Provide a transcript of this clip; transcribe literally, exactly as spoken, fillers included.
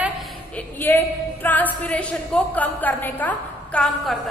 ये ट्रांसपीरेशन को कम करने का काम करता है।